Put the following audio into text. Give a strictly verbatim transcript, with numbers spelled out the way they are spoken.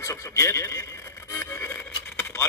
Get.